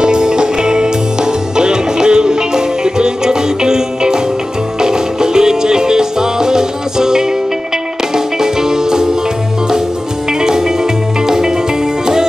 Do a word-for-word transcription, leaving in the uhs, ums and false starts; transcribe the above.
Well, blue, the paint to be blue. The lid take this far lasso.